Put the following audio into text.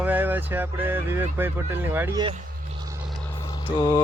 હવે આવ્યા છે આપણે વિવેકભાઈ પટેલની વાડીએ. તો.